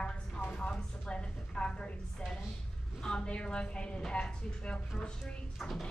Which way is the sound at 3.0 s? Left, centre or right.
Centre.